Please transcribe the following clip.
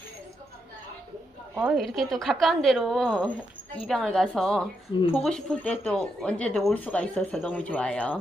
이렇게 또 가까운 데로 입양을 가서 보고 싶을 때 또 언제든 올 수가 있어서 너무 좋아요.